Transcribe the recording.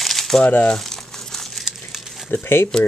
But the paper.